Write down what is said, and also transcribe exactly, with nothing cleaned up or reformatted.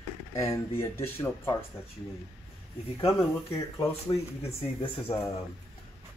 and the additional parts that you need. If you come and look here closely, you can see this is a